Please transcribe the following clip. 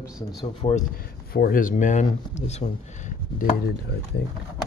And so forth for his men. This one dated, I think,